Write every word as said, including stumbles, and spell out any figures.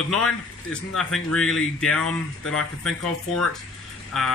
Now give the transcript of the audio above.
Nine, there's nothing really down that I can think of for it. Uh,